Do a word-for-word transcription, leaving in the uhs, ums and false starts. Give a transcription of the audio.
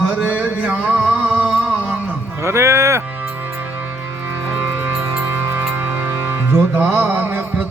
ધરે ધ્યાન. અરે. જોધાને.